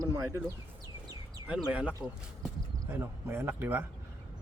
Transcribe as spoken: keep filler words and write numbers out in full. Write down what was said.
Mga idol, oh. Ayun, may anak, oh. Ayun, oh, may anak, di ba?